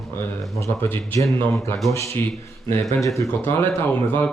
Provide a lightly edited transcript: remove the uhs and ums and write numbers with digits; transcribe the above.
Można powiedzieć dzienną dla gości. Będzie tylko toaleta, umywalka.